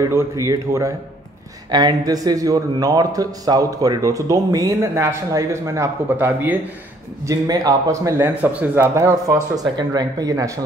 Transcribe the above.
Corridor create हो रहा है and this is your north south corridor. तो दो main national highways मैंने आपको बता दिए जिनमें आपस में लेंथ सबसे ज्यादा है और फर्स्ट और सेकंड रैंक में ये नेशनल।